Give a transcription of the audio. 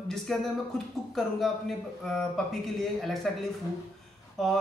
जिसके अंदर मैं खुद कुक करूँगा अपने पपी के लिए, एलेक्सा के लिए फूड। और।